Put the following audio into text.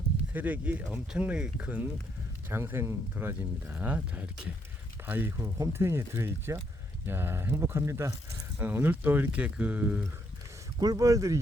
세력이 엄청나게 큰 장생 도라지입니다. 자, 이렇게 바위 홈탱이에 들어있죠. 야, 행복합니다. 오늘 또 이렇게 그 꿀벌들이.